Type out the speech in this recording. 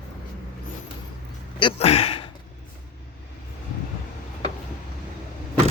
อึ๊บ